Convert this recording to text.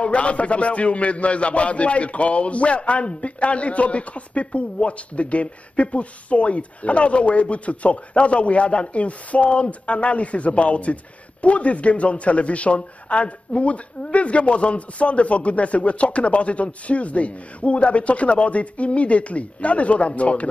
And people still made noise about the calls. Well, and it was because people watched the game, people saw it, and that's why we were able to talk. That's why we had an informed analysis about it. Put these games on television, and this game was on Sunday, for goodness sake. We're talking about it on Tuesday. We would have been talking about it immediately. That is what I'm talking